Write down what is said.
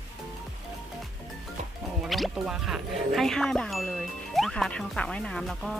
โอ้ลงตัวค่ะ ให้ 5 ดาวเลยนะคะทั้งสระว่ายน้ำแล้วก็